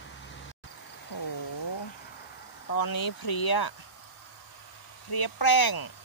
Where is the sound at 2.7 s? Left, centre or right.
Left.